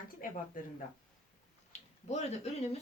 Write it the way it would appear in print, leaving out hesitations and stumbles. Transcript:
Santim ebatlarında. Bu arada ürünümüz